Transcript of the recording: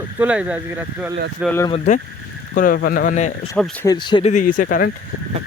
চলে আসবে আজকে রাত্রিবেলার মধ্যে, কোনো ব্যাপার না। মানে সব সেরে দিয়ে গেছে কারেন্ট।